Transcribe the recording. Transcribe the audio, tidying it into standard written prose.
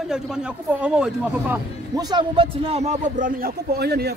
Ɔnyɛ adwuma no, Nyankopɔn ɔma wɔ adwuma papa. Mo nso a mobɛtena a moabɔ bra no, Nyankopɔn ɔnyɛ ne yɛ.